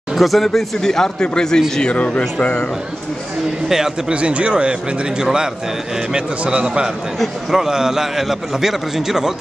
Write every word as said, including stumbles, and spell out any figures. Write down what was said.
Cosa ne pensi di arte presa in giro questa? Eh, arte presa in giro è prendere in giro l'arte, è mettersela da parte. Però la, la, la, la vera presa in giro a volte